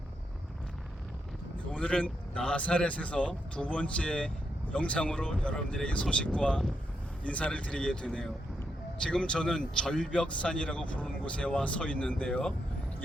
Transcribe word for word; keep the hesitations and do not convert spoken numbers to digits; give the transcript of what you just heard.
오늘은 나사렛에서 두 번째 영상으로 여러분들에게 소식과 인사를 드리게 되네요. 지금 저는 절벽산이라고 부르는 곳에 와 서 있는데요.